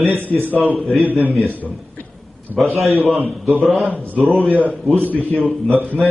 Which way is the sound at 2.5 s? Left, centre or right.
Centre.